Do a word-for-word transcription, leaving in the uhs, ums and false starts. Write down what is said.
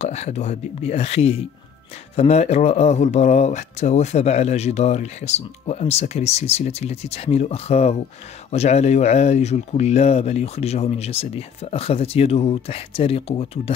أحدها بأخيه. فما إن رآه البراء حتى وثب على جدار الحصن وأمسك بالسلسلة التي تحمل أخاه، وجعل يعالج الكلاب ليخرجه من جسده، فأخذت يده تحترق وتدخن.